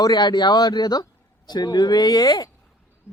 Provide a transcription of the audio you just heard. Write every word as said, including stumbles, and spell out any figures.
ಅವ್ರು ಯಾರು ಯಾವ ಹಾಡ್ರಿ ಅದು? ಚೆಲುವೆಯೇ.